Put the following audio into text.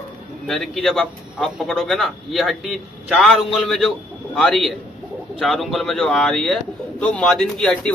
नर की जब आप पकड़ोगे ना, ये हड्डी 4 उंगल में जो आ रही है, 4 उंगल में जो आ रही है, तो मादिन की हड्डी।